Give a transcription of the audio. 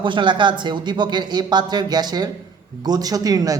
প্রশ্ন লেখা আছে উদ্দীপকের এ পাত্রের গ্যাসের গতিশক্তি নির্ণয়।